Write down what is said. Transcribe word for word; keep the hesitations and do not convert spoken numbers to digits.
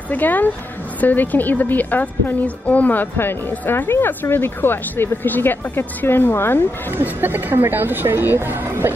Again, so they can either be earth ponies or merponies, and I think that's really cool actually, because you get like a two in one. Just put the camera down to show you, but